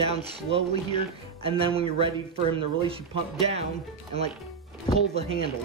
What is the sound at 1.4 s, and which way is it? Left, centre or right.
Speech, centre.